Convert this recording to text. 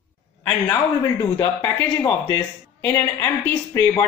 And now we will do the packaging of this in an empty spray bottle.